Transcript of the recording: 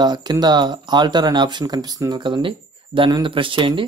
కింద ఆల్టర్ అనే ఆప్షన్ కనిపిస్తుంది కదండి, దాని మీద ప్రెస్ చేయండి.